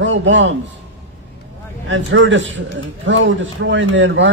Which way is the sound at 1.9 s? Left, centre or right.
Right.